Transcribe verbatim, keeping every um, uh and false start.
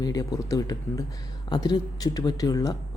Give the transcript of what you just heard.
Media പുറത്തുവിട്ടിട്ടുണ്ട്. അതിന് ചുറ്റുപറ്റിയുള്ള.